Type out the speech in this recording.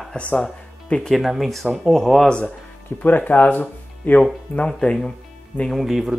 Essa pequena menção honrosa, que por acaso eu não tenho nenhum livro.